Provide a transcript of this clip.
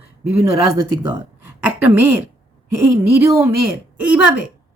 বিভিন্ন রাজনৈতিক দল। একটা মেয়ের, এই নিরীহ মেয়ের এইভাবে।